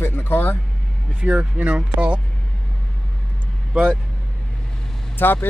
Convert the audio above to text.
Fit in the car if you're, you know, tall. But top